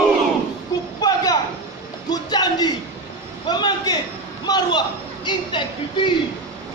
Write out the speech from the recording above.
Ku pegang, ku janji, pemangkin maruah integriti.